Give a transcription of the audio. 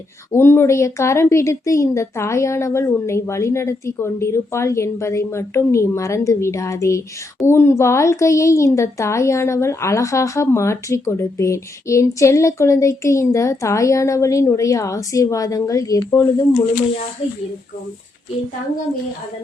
உன்னுடைய கரம் பிடித்து இந்த தாயானவள் உன்னை வழிநடத்தி கொண்டிருப்பாள் என்பதை மட்டும் நீ மறந்து விடாதே. உன் வாழ்க்கையை இந்த தாயானவள் அழகாக மாற்றி கொடுப்பேன். என் செல்ல குழந்தைக்கு இந்த தாயானவளினுடைய ஆசீர்வாதங்கள் எப்பொழுதும் முழுமையாக இருக்கும். என் தங்கமே, அதனால்.